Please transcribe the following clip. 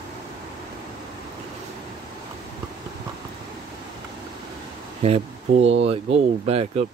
Have to pull all that gold back up.